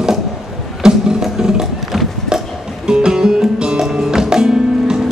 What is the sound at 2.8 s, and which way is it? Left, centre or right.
Music, centre.